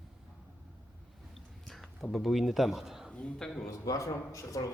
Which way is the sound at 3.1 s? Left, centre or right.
Centre.